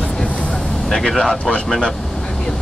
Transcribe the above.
Nekin rahat vois mennä.